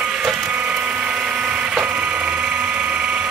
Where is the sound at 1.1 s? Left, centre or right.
Centre.